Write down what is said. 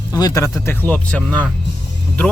Витратити хлопцям на дрон.